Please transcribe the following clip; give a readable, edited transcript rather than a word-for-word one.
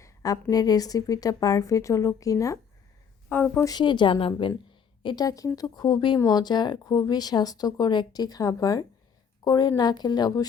আপনার রেসিপিটা পারফেক্ট হলো কি না অবশ্যই জানাবেন। এটা কিন্তু খুবই মজার, খুবই স্বাস্থ্যকর একটি খাবার। করে না খেলে অবশ্যই।